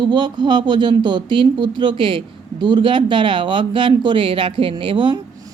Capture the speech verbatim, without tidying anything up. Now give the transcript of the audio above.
যুবক হওয়া পর্যন্ত তিন পুত্রকে দুর্গার দ্বারা অজ্ঞান করে রাখেন এবং।